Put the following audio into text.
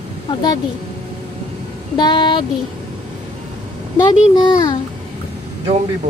Oh, Daddy. Daddy. Daddy na. Zombie boy.